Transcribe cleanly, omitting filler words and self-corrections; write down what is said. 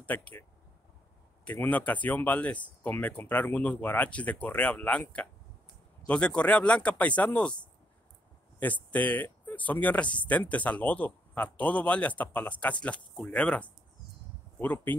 Que en una ocasión, ¿vale? Me compraron unos huaraches de correa blanca. Los de correa blanca, paisanos, son bien resistentes al lodo. A todo, vale, hasta para las casi las culebras. Puro pinche.